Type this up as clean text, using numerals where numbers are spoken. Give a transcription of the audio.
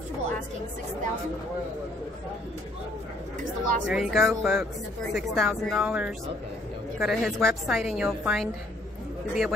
Asking 6,000. There you go, folks. $6,000. Go to his website and you'll be able